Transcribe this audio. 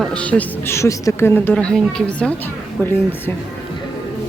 Щось таке недорогеньке взяти Полінці.